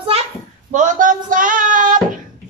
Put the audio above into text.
Up! Bottoms up!